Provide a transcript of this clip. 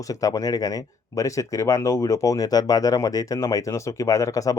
शकता आपण या ठिकाणी बरेच शेतकरी बांधव व्हिडिओ पाहून येतात बाजारामध्ये, त्यांना माहिती नसतो की बाजार कसा.